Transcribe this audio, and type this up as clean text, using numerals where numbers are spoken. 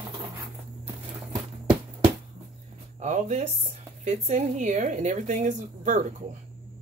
All this fits in here and everything is vertical.